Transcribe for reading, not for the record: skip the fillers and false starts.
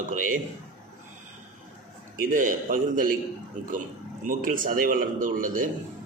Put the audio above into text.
குறையை இது பகிர்ந்தளிக்கும். மூக்கில் சதை வளர்ந்து உள்ளது.